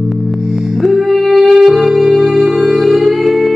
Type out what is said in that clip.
Breathe.